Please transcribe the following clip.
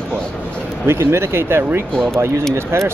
We can mitigate that recoil by using this